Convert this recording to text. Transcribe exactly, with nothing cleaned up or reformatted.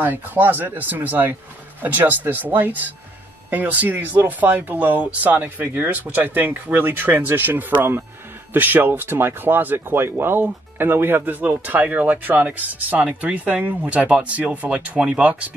My closet as soon as I adjust this light, and you'll see these little Five Below Sonic figures, which I think really transition from the shelves to my closet quite well. And then we have this little Tiger Electronics Sonic three thing, which I bought sealed for like twenty bucks.